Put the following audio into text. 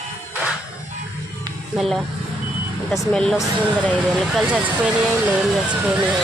మెల్లగా ఎంత స్మెల్ వస్తుందిరా ఇది. ఎలుకలు చచ్చిపోయినాయి, ఏం చచ్చిపోయినాయి.